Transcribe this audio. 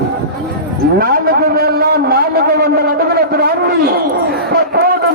4400 అడుగుల దూరాన్ని 13.